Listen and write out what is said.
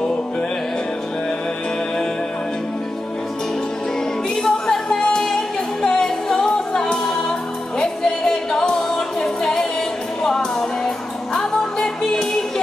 Per lei. Vivo per lei che spesso sa essere dolce e sensuale, a volte picchia.